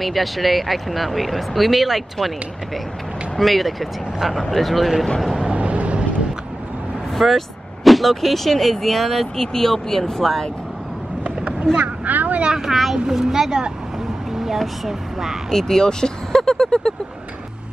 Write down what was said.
Made yesterday. I cannot wait. We made like 20, I think. Or maybe like 15. I don't know, but it's really, really fun. First location is Ziana's Ethiopian flag. Now I want to hide another Ethiopian flag. Ethiopian.